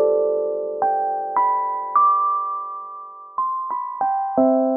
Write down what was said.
(no speech)